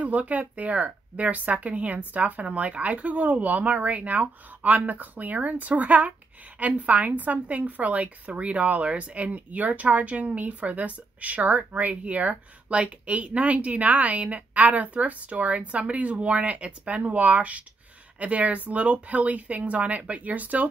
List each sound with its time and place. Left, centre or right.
0.0 s a woman's voice: right